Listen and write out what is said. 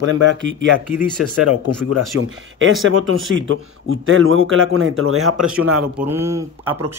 Pueden ver aquí, y aquí dice cero, configuración. Ese botoncito, usted luego que la conecte, lo deja presionado por un aproximadamente.